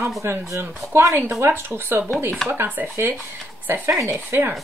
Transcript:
Brune dune. Pourquoi en ligne droite? Je trouve ça beau des fois quand ça fait un effet un